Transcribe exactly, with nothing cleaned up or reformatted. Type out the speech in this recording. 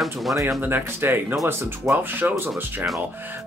M to one A M the next day. No less than twelve shows on this channel.